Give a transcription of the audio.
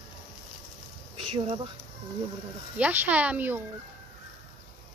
Pişiyor bak. Oluyor burada da. Yaşayamıyorum.